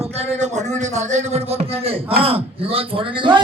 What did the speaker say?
మనుగుడి తలకాయ పడిపోతుందండి. ఇదిగో చూడండి.